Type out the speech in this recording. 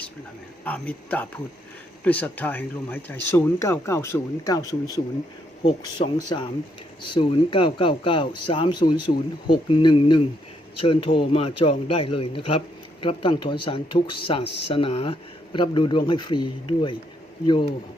อามิตาพุทธด้วยศรัทธาแห่งลมหายใจ 0990 900 623 0999 300 611 เชิญโทรมาจองได้เลยนะครับ รับตั้งถอนสารทุกศาสนา รับดูดวงให้ฟรีด้วยโย